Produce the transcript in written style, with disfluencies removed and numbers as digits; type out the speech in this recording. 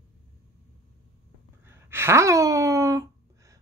Hallo.